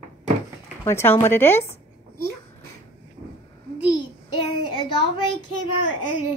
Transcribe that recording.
Want to tell them what it is? Yeah. And it already came out and